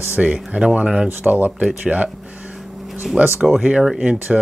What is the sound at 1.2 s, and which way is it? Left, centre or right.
Speech, right.